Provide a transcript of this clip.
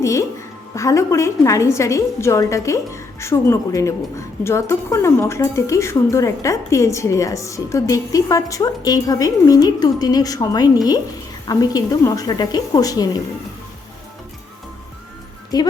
দিয়ে ভালো করে নাড়িয়ে চাড়িয়ে জলটাকে শুকনো করে নেব, যতক্ষণ না মশলা থেকে সুন্দর একটা তেল ছেড়ে আসছে। তো দেখতেই পাচ্ছ, এইভাবে মিনিট 2-3 সময় নিয়ে আমি কিন্তু মশলাটাকে কষিয়ে নেব। এবার।